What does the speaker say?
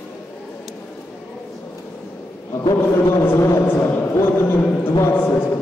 А корт номер 2 вызывается бой номер 20.